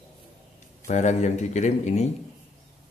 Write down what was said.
Barang yang dikirim ini.